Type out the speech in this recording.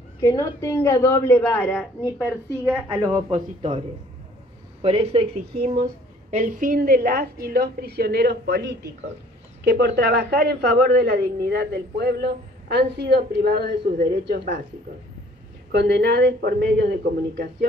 Que no tenga doble vara ni persiga a los opositores. Por eso exigimos el fin de las y los prisioneros políticos, que por trabajar en favor de la dignidad del pueblo han sido privados de sus derechos básicos, condenados por medios de comunicación.